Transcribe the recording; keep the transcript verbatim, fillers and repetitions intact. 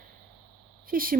Şişim.